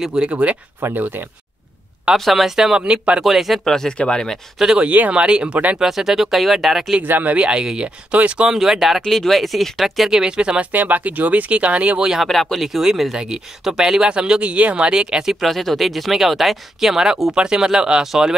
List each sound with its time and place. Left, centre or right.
0.0 s speech: centre
0.3 s speech: right
0.9 s speech: right
2.1 s speech: centre
2.8 s speech: centre
3.3 s speech: centre
4.6 s speech: centre
4.8 s speech: right
5.8 s speech: centre
7.0 s speech: right
8.5 s speech: centre
10.7 s speech: right
12.3 s speech: centre
15.4 s speech: centre